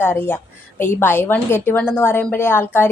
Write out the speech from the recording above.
അറിയാം. അപ്പോൾ ഈ by one get one എന്ന് പറയുമ്പോഴേ ആൾക്കാർ.